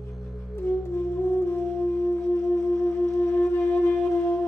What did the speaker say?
(no speech)